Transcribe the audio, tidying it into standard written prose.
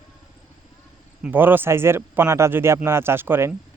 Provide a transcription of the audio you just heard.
বড় সাইজের পোনাটা যদি আপনারা চাষ করেন।